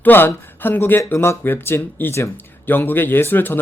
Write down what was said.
또한 한국의 음악 웹진 이즘, 영국의 예술